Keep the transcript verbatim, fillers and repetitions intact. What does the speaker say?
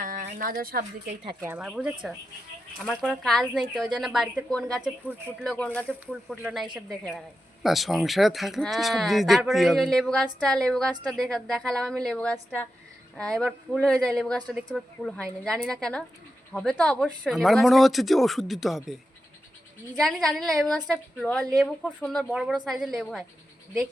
নজর সব দিকেই থাকে আমার, বুঝেছো? আমার কোনো কাজ নেই তো, ওই জন্য বাড়িতে কোন গাছে ফুল ফুটলো, কোন গাছে ফুল ফুটলো না, এইসব দেখে বেড়াই। না, সংসারে থাকলে তো সব জিনিস হ্যাঁ, তারপরে ওই দেখতেই হবে। লেবু গাছটা, লেবু গাছটা দেখা দেখালাম আমি লেবু গাছটা আহ, এবার ফুল হয়ে যায় লেবু গাছটা, দেখছি এবার ফুল হয়নি, জানি না কেন, হবে তো অবশ্যই। লেবু গাছটা। আমার মনে হচ্ছে যে ওষুধ দিতে হবে। কি জানি জানি না, লেবু গাছটা ফল- লেবু খুব সুন্দর বড় বড় সাইজের লেবু হয়। দেখি।